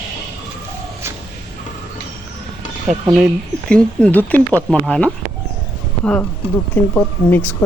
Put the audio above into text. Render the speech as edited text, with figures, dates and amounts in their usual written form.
এখন এই দু তিন পদ মনে হয় না? হ্যাঁ। দু তিন পদ মিক্স।